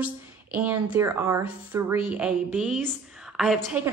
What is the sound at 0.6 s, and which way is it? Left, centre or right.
A woman's voice, centre.